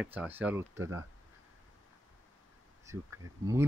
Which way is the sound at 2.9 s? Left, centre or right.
Centre.